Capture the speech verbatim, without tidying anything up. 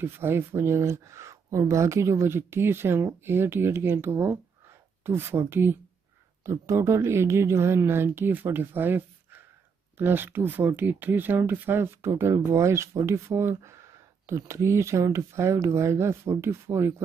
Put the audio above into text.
five हो जाएगा और बाकी जो बचे तीस हैं वो एट ईयर के हैं तो वो टू फोर्टी तो टोटल एजेस जो है ninety forty five plus two forty three seventy five total boys forty four तो three seventy five divide by forty four equal.